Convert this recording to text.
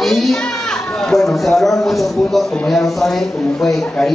Y bueno, se valoran muchos puntos, como ya lo saben, como fue carisma.